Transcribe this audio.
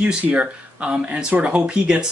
Use here, and sort of hope he gets